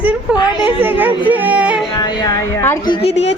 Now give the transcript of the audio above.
Phone এসে গেছে। আর কি কি দিয়েছে?